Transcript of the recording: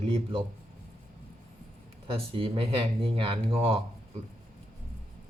รีบลบ ถ้าสีไม่แห้งนี่งานงอก